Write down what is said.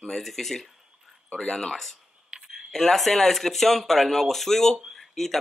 Me es difícil, pero ya no más. Enlace en la descripción para el nuevo swivel y también.